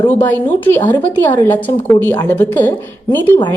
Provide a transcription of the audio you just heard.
ரூபாய் 166 லட்சம் கோடி அளவுக்கு நிதி.